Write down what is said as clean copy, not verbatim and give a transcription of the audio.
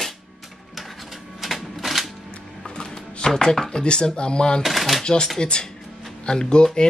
So take a decent amount, adjust it and go in.